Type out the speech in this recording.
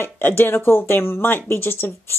Identical. They might be just a